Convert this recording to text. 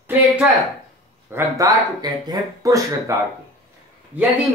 Traitor गद्दार को कहते हैं, पुरुष गद्दार को। यदि